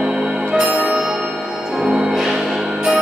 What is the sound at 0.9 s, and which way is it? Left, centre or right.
Music, centre.